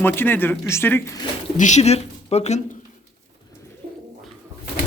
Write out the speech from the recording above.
Makinedir. Üstelik dişidir. Bakın.